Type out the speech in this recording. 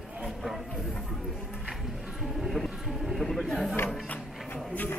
Antrenman. Bu da kimin saati?